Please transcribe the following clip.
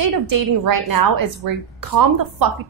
State of dating right now is we calm the fuck